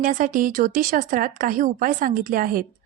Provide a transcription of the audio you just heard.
यासाठी ज्योतिषशास्त्रात काही उपाय सांगितले आहेत.